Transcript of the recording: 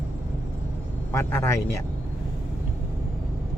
วัดอะไรเนี่ย